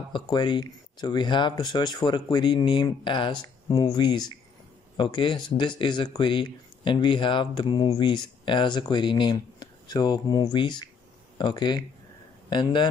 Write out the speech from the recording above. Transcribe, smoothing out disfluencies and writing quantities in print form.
A query. So we have to search for a query named as movies. Okay, so this is a query and we have the movies as a query name. So movies, okay, and then